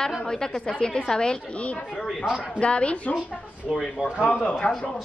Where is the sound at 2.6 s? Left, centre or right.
Left.